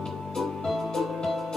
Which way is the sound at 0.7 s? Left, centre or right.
Centre.